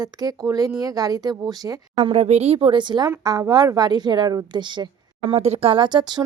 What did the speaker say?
কে কোলে নিয়ে গাড়িতে বসে আমরা বেরিয়ে পড়েছিলাম আবার বাড়ি ফেরার উদ্দেশ্যে। আমাদের কালাচাঁদ।